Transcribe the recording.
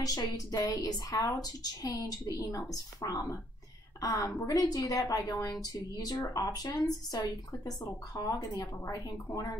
To show you today is how to change who the email is from. We're going to do that by going to user options. So you can click this little cog in the upper right hand corner.